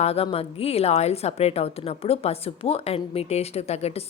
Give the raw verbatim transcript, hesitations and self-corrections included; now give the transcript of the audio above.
బాగా మగ్గి ఇలా ఆయిల్ సపరేట్ అవుతున్నప్పుడు పసుపు అండ్ మీ టేస్ట్ తగ్గట్టు.